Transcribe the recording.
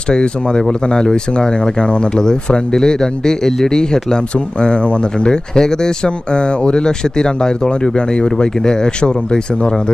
ടയേഴ്സും അതേപോലെ തന്നെ അലോയ്സും കാര്യങ്ങളൊക്കെയാണ് വന്നിട്ടുള്ളത്. ഫ്രണ്ടിൽ രണ്ട് LED head ലാംപ്സും വന്നിട്ടുണ്ട്. ഏകദേശം 1,02,000-ത്തോളം രൂപയാണ് ഈ ഒരു ബൈക്കിന്റെ ex showroom price എന്ന് പറയുന്നത്.